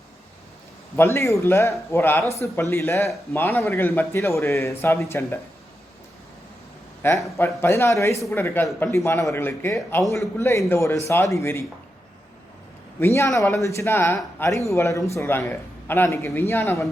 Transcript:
வள்ளியூரில் ஒரு அரசு பள்ளியில் மாணவர்கள் மத்தியில் ஒரு சாதி சண்டை. 16 வயசு கூட இருக்காது பள்ளி மாணவர்களுக்கு. அவங்களுக்குள்ள இந்த ஒரு சாதி வெறி. விஞ்ஞானம் வளர்ந்துச்சுன்னா அறிவு வளரும்னு சொல்கிறாங்க. ஆனால் இன்றைக்கி விஞ்ஞானம்.